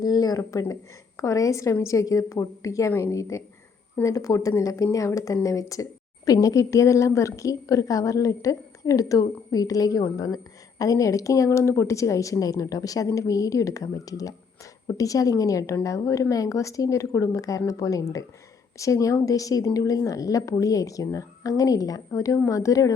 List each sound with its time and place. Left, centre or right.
0.0 s a woman's voice: left